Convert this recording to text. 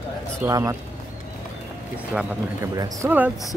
Selamat menunaikan ibadah sholat.